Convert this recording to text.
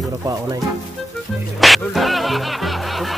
Siguro pa unay.